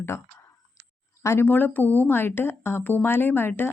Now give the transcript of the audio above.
കേട്ടോ. അനുമോള് പൂമാലയുമായിട്ട്.